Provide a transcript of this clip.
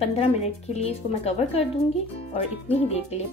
15 minute के लिए इसको मैं कवर कर दूंगी और इतनी ही देर के लिए।